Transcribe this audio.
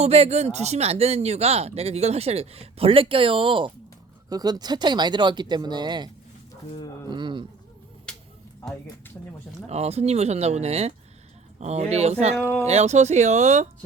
500은 주시면 안 되는 이유가 내가 이건 확실히 벌레 껴요. 그건 설탕이 많이 들어갔기 때문에. 아, 이게 손님 오셨나? 손님 오셨나 보네. 예, 우리 영상 오세요. 예, 어서 오세요.